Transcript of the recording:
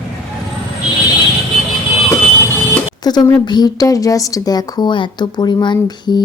তো তোমরা ভিড়টা জাস্ট দেখো, এত পরিমাণ ভিড়।